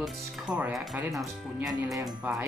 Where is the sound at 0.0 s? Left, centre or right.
Centre.